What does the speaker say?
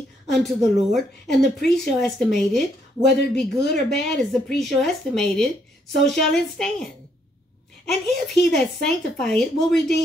unto the Lord, and the priest shall estimate it, whether it be good or bad, as the priest shall estimate it, so shall it stand. And if he that sanctify it will redeem.